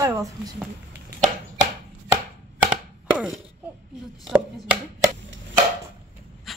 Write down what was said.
가까이 와서 보실래요? 헐. 이거 진짜 안 깨진데?